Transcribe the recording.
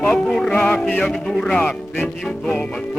А бурак, як дурак, сидів дома.